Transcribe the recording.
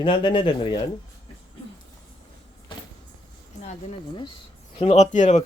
Finalde ne denir yani? Genelde ne denir? Şunu at yere bak.